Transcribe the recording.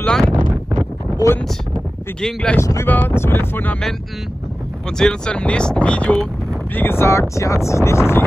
Lang und wir gehen gleich rüber zu den Fundamenten und sehen uns dann im nächsten Video. Wie gesagt, hier hat sich nicht viel